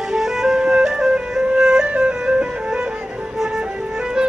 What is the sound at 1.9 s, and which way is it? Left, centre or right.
Music, right.